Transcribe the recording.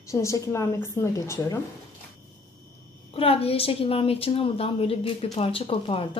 Şimdi şekil verme kısmına geçiyorum. Kurabiyeye şekil vermek için hamurdan böyle büyük bir parça kopardım.